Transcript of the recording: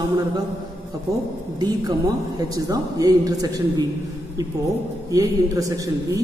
காமனாக இருக்கா? அப்போது D comma H தான் A intersection B. இப்போது A intersection B.